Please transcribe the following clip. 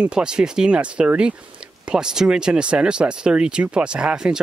Plus 15, that's 30. Plus 2 inch in the center, so that's 32, plus a half inch.